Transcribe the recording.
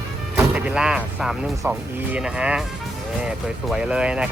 Caterpillar 312E นะฮะนี่สวยๆเลยนะ